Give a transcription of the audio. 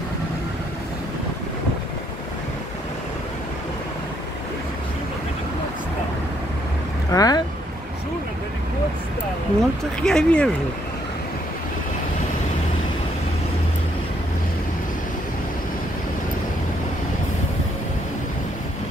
А? Шура далеко отстала. Ну так я вижу.